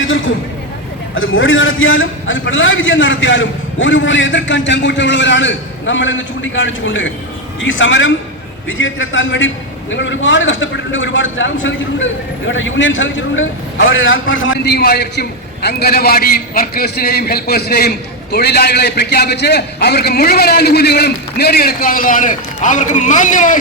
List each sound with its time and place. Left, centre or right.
1.1 s a man's voice: left